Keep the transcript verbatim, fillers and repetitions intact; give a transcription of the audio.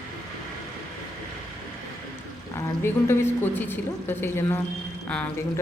আর বেগুনটা বেশ কচি ছিল, তো সেই জন্য বেগুনটা।